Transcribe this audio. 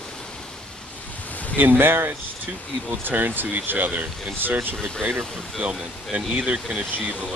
In marriage, two people turn to each other in search of a greater fulfillment than either can achieve alone.